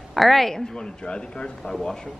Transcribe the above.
All right. Do you want to dry the cars if I wash them?